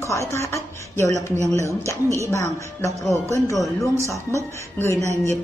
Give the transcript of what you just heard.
Khỏi tai ách, dầu lập nguyện lớn chẳng nghĩ bàn, đọc rồi quên rồi luôn sót mất, người này nghiệp.